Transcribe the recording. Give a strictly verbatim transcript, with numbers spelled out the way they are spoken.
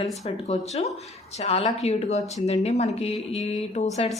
పెట్టుకోవచ్చు. చాలా క్యూట్గా వచ్చిందండి. మనకి ఈ టూ సైడ్స్.